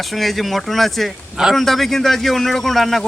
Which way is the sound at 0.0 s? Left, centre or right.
Centre.